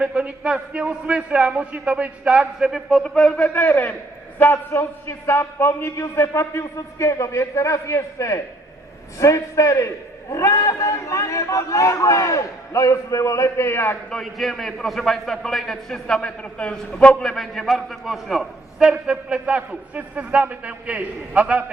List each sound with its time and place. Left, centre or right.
0.0 s a man's voice: centre
3.0 s a man's voice: centre
3.4 s a man's voice: left
4.5 s a man's voice: left
13.7 s a man's voice: left
14.1 s a man's voice: centre
17.3 s a man's voice: centre; by 21.6 s right